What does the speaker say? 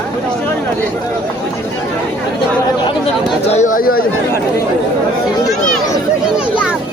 আচ্ছা, আইও, আইও, আইও।